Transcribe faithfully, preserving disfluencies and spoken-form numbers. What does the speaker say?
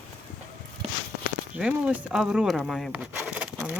Жимолость Аврора має бути. А ну.